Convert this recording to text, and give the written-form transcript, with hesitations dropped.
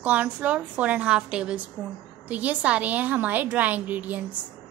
Cornflour 4.5 tablespoon. तो ये सारे हैं हमारे ड्राई इंग्रेडिएंट्स।